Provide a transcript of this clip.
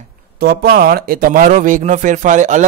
તો પણ એ તમારો વેગનો ફેરફાર એ અલગ.